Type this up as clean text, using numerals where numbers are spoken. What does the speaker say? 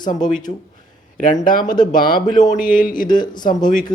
സംഭവിച്ചു. രണ്ടാമത് ബാബിലോണിയയിൽ ഇത് സംഭവിക്കുക.